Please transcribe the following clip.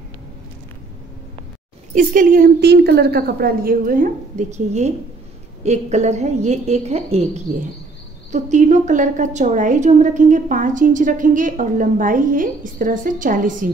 इसके लिए हम 3 कलर का कपड़ा लिए हुए हैं। देखिए ये एक कलर है, ये एक है, एक ये है। तो तीनों कलर का चौड़ाई जो हम रखेंगे 5 इंच रखेंगे और लंबाई ये इस तरह से 40 इंच।